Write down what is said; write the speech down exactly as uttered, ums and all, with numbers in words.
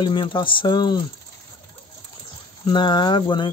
Alimentação, na água, né?